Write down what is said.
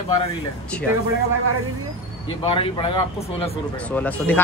12 reel है। कितने का पड़ेगा भाई 12 रील ये? ये 12 रील पड़ेगा आपको 1600 रुपए का। 1600। दिखा।